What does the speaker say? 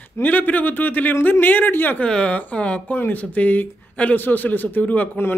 நிலப்பிரபுத்துவத்திலிருந்து நேரடியாக கம்யூனிசத்தை அல்லது சோசியலிசத்தை உருவாக்கணும்.